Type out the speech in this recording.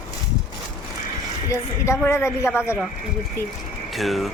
এটা পরে যাবি গা বাজার ঘুরতি। Two.